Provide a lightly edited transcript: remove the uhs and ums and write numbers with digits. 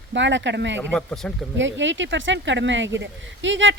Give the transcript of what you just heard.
ಭಾಳ ಕಡಿಮೆ ಆಗಿದೆ. 80% ಕಮ್ಮಿ. 80% ಕಡಿಮೆ ಆಗಿದೆ ಈಗ.